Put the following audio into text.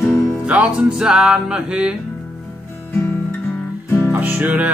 Thoughts inside my head I should